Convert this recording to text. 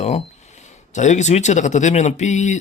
자, 여기서 위치에다 갖다 대면은 B.